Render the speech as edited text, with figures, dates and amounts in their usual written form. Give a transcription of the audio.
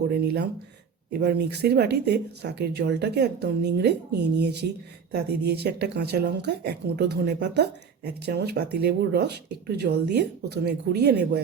করে নিলাম। এবার মিক্সির বাটিতে শাকের জলটাকে একদম নিংড়ে নিয়ে নিয়েছি। তাতে দিয়েছি একটা কাঁচা লঙ্কা, এক মুঠো ধনে পাতা, এক চামচ পাতিলেবুর রস, একটু জল দিয়ে প্রথমে ঘুরিয়ে নেব।